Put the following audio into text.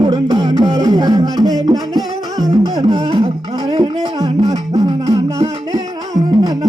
தான் வளர்ந்து. நன்னே நன்னே நானே நானே நானே நானே.